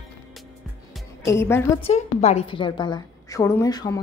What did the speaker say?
এইবার হচ্ছে বাড়ি ফেরার পালা। শোরুমের সমস্ত।